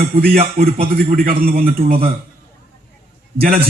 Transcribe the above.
പുതിയ ഒരു പദ്ധതി കൂടി കടന്നു വന്നിട്ടുള്ളത്.